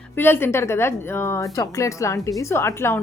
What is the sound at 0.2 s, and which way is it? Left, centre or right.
A woman's voice, centre.